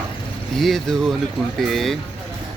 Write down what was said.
ఏదో అనుకుంటే.